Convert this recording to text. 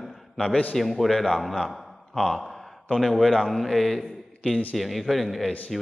若欲成佛的人啦，吼，当然有的人会根性，伊可能会修。